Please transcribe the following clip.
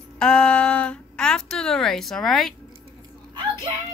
After the race, alright? Okay!